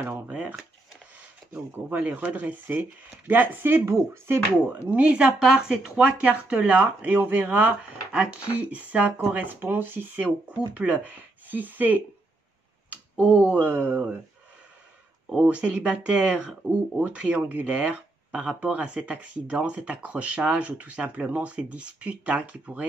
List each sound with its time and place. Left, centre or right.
0.1 s speech: right
1.5 s speech: right
3.8 s speech: right
4.8 s speech: right
5.4 s speech: centre; by 7.4 s right
8.1 s speech: right
10.2 s speech: right
12.9 s a sound: right
13.6 s speech: right
15.4 s speech: right